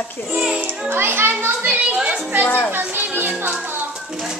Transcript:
I'm opening this present from Mimi and Papa.